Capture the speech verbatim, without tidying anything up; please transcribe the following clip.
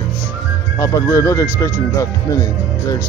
Uh, but we're not expecting that many. We're